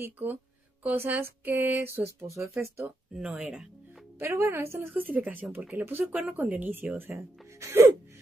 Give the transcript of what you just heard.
Cosas que su esposo Hefesto no era. Pero bueno, esto no es justificación porque le puso el cuerno con Dionisio, o sea.